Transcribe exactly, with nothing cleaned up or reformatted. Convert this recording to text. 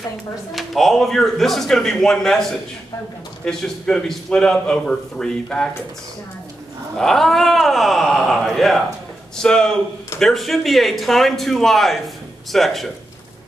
Same person? All of your, this is going to be one message. Okay. It's just going to be split up over three packets. Got it. Ah, yeah. So there should be a time to live section.